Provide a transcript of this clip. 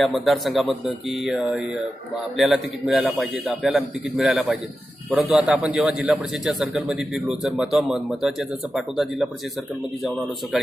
या मतदारसंघामधनं की आपल्याला तिकीट मिळायला पाहिजे, आपल्याला तिकीट मिळायला पाहिजे. परंतु आता आपण जेव्हा जिल्हा परिषदच्या सर्कलमध्ये फिरलो तर महत्त्वाच्या जसं पाटोदा जिल्हा परिषद सर्कलमध्ये जाऊन आलो सकाळी.